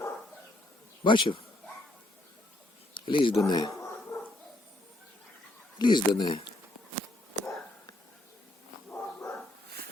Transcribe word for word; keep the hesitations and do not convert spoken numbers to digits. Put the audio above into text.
Бачив? Лізь до неї. Лізь до неї.